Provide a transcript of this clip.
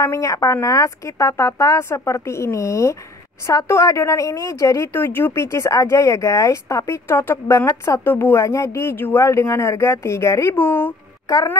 Minyak panas, kita tata seperti ini. Satu adonan ini jadi 7 pieces aja ya guys, tapi cocok banget satu buahnya dijual dengan harga 3.000. Karena